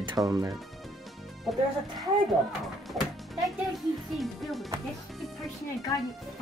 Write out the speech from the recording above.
Tell him that. But there's a tag on top. That doesn't say Billy. That's the person I got it.